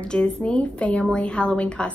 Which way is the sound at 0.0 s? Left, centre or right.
Centre.